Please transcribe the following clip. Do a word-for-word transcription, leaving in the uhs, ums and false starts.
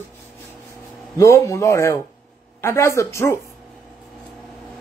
Ló mú lọ́rẹ̀ẹ́ o. And that's the truth.